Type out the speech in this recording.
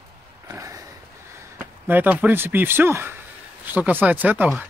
На этом, в принципе, и все, что касается этого.